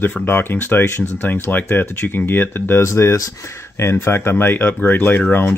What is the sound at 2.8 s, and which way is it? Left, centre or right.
Speech, left.